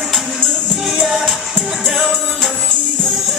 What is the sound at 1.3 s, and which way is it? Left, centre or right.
Music, centre.